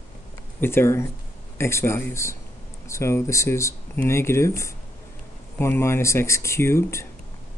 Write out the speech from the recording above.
with our x values. So this is negative 1 minus x cubed.